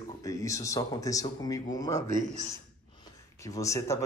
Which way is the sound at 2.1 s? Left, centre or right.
Right.